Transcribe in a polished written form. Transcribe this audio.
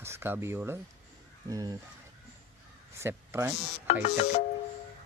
Ascabiol, Septran, hi tech.